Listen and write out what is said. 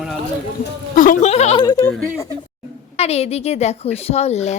আর এদিকে দেখো সব।